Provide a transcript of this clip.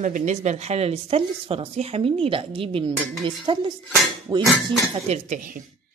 اما بالنسبة للحلة الستانلس فنصيحه مني، لا جيبي الستانلس وانتي هترتاحي.